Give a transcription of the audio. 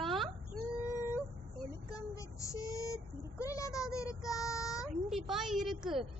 ஒழுக்கம் வச்சு திருக்குறள் ஏதாவது இருக்கா? கண்டிப்பா இருக்கு.